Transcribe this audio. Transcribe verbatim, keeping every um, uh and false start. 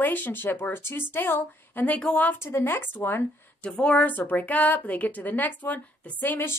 Relationship where it's too stale and they go off to the next one, divorce or break up, they get to the next one, the same issue.